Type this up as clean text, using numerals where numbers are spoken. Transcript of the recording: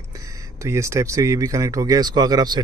तो ये इस टाइप से ये भी कनेक्ट हो गया। इसको अगर आप